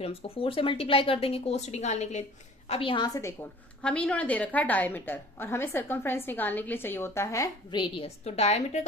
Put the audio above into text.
फिर हम उसको 4 से मल्टीप्लाई कर देंगे कॉस्ट निकालने के लिए। अब यहाँ से देखो, हमें इन्होंने दे रखा है डायमीटर और हमें सर्कमफ्रेंस निकालने के लिए चाहिए होता है रेडियस। तो डायमीटर।